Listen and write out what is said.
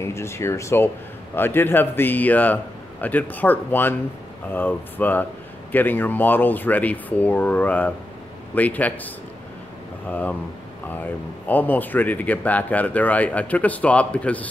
Ages here. So I did have the I did part one of getting your models ready for latex. I'm almost ready to get back at it there. I took a stop because the